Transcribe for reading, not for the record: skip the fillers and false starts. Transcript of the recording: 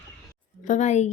അപ്പോൾ വൈകി.